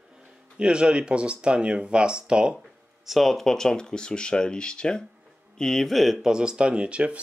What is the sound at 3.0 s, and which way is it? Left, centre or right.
Speech, centre.